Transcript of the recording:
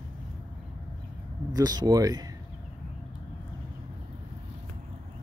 This way.